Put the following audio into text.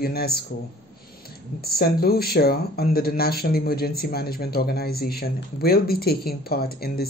UNESCO. St. Lucia, under the National Emergency Management Organization, will be taking part in this.